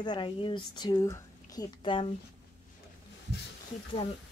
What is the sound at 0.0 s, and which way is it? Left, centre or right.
Speech, centre.